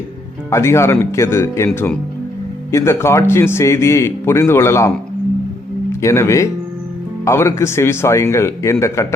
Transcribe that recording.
அதிகாரமிக்கது என்றும் இந்த காட்சியின் செய்தியை புரிந்து கொள்ளலாம். எனவே அவருக்கு செவிசாயுங்கள் என்ற.